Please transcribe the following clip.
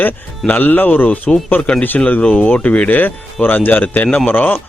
நல்ல ஒரு சூப்பர் கண்டிஷனில் இருக்கிற ஒரு ஓட்டு வீடு, ஒரு 5-6 தென்னை மரம்.